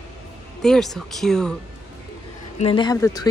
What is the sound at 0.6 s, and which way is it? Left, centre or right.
Speech, centre.